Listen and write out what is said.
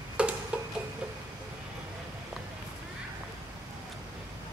(no speech)